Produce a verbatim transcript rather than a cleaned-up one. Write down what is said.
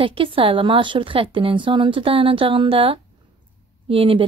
Səkkiz saylı marşrut xəttinin sonuncu dayanacağında yeni bir.